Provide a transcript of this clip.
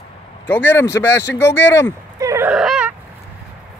Go get him, Sebastian. Go get him.